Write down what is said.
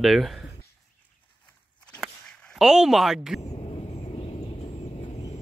Do. Oh my god.